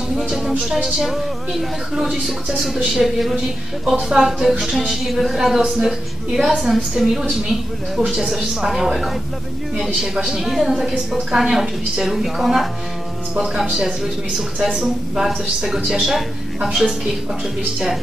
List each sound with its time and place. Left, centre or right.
0.9 s a woman's voice: centre
10.1 s a woman's voice: centre
13.7 s speech: right
14.7 s a woman's voice: centre